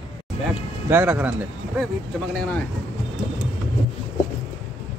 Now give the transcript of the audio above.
Bag रख रहा है। अबे चमकने का ना है।